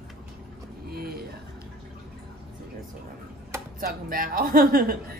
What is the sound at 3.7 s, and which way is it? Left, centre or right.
A woman's voice, right.